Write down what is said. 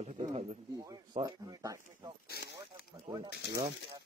Ram.